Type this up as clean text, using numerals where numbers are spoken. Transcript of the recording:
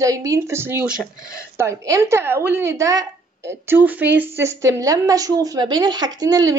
دايبين في solution. طيب إمتى أقول ان ده two phase system؟ لما أشوف ما بين الحاجتين اللي.